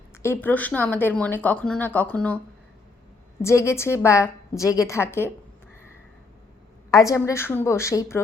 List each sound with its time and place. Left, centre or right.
0.1 s speech: centre
3.4 s speech: centre
6.9 s speech: centre